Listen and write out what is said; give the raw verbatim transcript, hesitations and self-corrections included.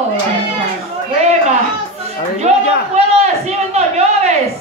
Yo no puedo decir no llores.